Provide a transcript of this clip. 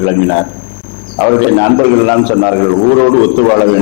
கிளம்பினார். அவருடைய நண்பர்கள் எல்லாம் சொன்னார்கள், ஊரோடு ஒத்து வாழ வேண்டும்.